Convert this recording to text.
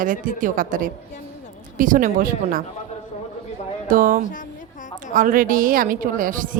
তৃতীয় কাতারে, পিছনে বসবো না। তো অলরেডি আমি চলে আসছি।